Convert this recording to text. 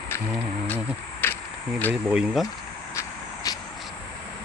이게 뭐인가?